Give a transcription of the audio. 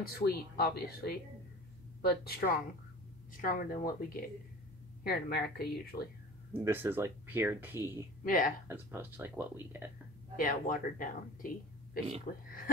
Sweet, obviously, but strong. Stronger than what we get here in America usually. This is like pure tea. Yeah. As opposed to like what we get. Yeah, watered down tea, basically.